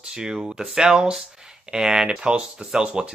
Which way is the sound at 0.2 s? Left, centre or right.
Centre.